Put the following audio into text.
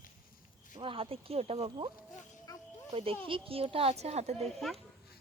তোমার হাতে কি ওটা বাবু? কই দেখি কি ওটা আছে হাতে দেখি।